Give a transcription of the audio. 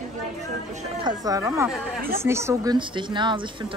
Türkischer Basar ama es ist nicht so günstig, ne? Also ich finde.